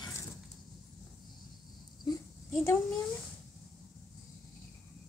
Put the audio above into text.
Lay down, meow meow.